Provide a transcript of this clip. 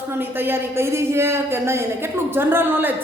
પ્રશ્નોની તૈયારી કરી છે કે નહીં અને કેટલું જનરલ નોલેજ.